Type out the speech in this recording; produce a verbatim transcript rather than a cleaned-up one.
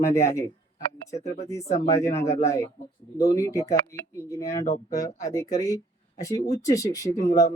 मध्ये आहे आणि छत्रपती संभाजीनगरला आहे. दोन्ही ठिकाणी इंजिनियर, डॉक्टर, अधिकारी अशी उच्च शिक्षित मुला.